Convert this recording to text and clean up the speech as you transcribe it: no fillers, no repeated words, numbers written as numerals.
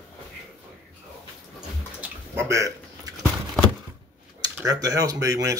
My bad. Got the house-made ranch.